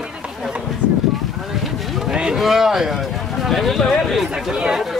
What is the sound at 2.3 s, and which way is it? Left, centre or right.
Speech, centre.